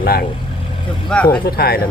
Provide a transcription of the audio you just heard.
ล่าง โค้งสุดท้ายแล้ว